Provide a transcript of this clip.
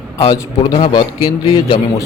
আজ প্রধানাবাদ কেন্দ্রীয় জামে।